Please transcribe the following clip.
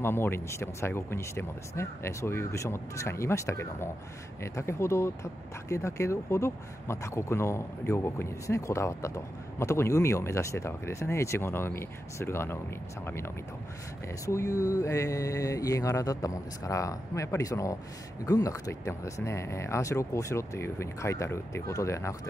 毛利にしても西国にしてもですね、そういう武将も確かにいましたけども、武田家ほど、他国の両国にですねこだわったと、特に海を目指してたわけですね。越後の海、駿河の海、相模の海と、そういう家柄だったもんですから、やっぱりその軍学といってもですね、ああしろこうしろというふうに書いてあるっていうことではなくて。